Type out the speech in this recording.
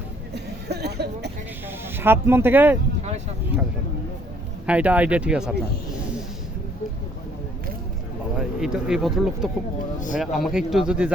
7 মণ থেকে 7.5। হ্যাঁ, এটা আইডিয়া ঠিক আছে আপনার। বাবা, এই ভদ্রলোক তো খুব, ভাই আমাকে একটু যদি।